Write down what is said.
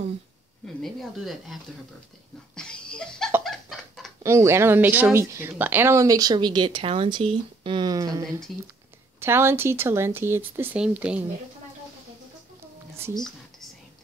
Maybe I'll do that after her birthday. No. Oh, and I'm gonna make sure we get Talenti. Talenti. Talenti, Talenti. It's the same thing. See? No, it's not the same.